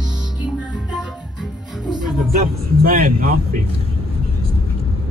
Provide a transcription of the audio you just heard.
That man nothing.